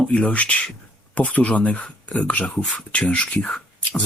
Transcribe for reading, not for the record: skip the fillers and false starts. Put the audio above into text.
Ilość powtórzonych grzechów ciężkich.